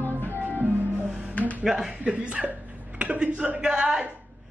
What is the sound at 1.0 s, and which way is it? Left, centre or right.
Music, centre.